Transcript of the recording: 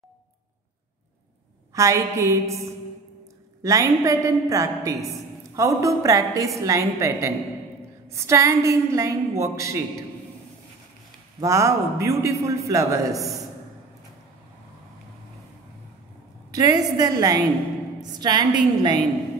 Hi kids, line pattern practice. How to practice line pattern? Standing line worksheet. Wow, beautiful flowers. Trace the line, standing line.